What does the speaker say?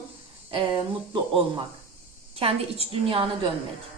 Mutlu olmak. Kendi iç dünyana dönmek.